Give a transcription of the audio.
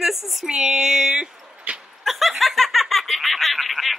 This is me.